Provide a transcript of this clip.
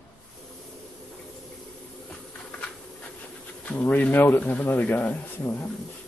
We'll remelt it and have another go, see what happens.